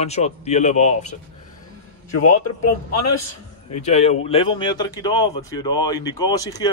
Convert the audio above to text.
One shot die hele wa afsit. As jou waterpomp aan is, het jy 'n levelmetertjie daar wat vir jou daar 'n indikasie gee.